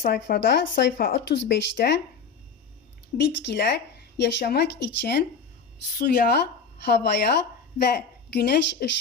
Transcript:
Sayfada, sayfa 35'te bitkiler yaşamak için suya, havaya ve güneş.